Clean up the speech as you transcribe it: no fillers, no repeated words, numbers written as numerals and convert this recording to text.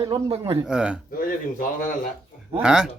ล้นเบิ่งมานี่ เออ หรือว่าจะถิ่มสองเท่านั้นแหละ ฮะ